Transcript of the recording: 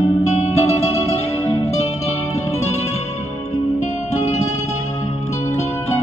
(no speech)